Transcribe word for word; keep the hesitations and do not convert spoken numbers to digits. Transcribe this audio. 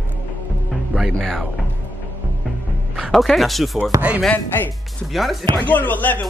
Right now. Okay. Now shoot for it. Hey, man. Hey, to be honest, if I going to eleven.